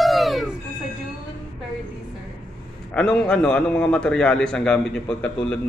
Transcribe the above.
Years po sa June 30, sir. Anong mga materyales ang gamit niyo pagkatulad?